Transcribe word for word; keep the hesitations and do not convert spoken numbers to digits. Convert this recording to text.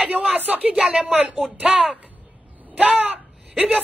If you want suck a girl, them man would talk. Talk. If you